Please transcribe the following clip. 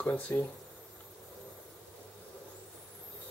Frequency.